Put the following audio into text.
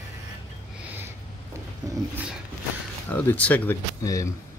And I already checked the